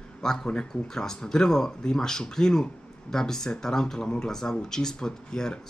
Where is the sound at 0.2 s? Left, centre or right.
Centre.